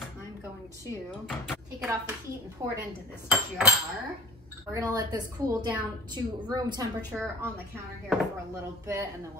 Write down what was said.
I'm going to take it off the heat and pour it into this jar. We're gonna let this cool down to room temperature on the counter here for a little bit, and then we'll